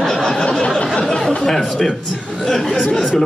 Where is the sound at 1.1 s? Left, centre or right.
Centre.